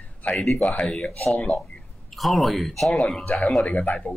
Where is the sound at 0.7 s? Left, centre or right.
Centre.